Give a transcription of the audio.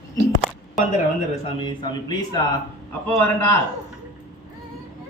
வந்துடுறேன் வந்துடுறேன் சாமி. சாமி ப்ளீஸ்டா, அப்போ வரேன்டா.